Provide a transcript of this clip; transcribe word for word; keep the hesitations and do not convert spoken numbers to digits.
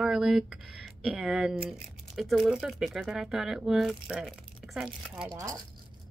Garlic, and it's a little bit bigger than I thought it was, but excited to try that.